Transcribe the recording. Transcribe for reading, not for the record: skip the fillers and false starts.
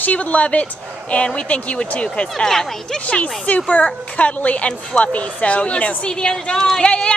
She would love it, and we think you would too, because she's super cuddly and fluffy. So, you know. She wants to see the other dog. Yeah.